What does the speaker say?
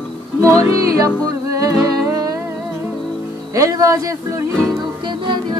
Moría por ver el valle florido que me dio.